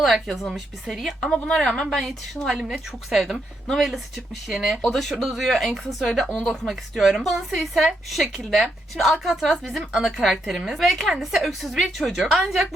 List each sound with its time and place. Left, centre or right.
0.0 s a woman's voice: centre
1.7 s a woman's voice: centre
2.5 s a woman's voice: centre
6.2 s a woman's voice: centre
6.7 s a woman's voice: centre
9.9 s a woman's voice: centre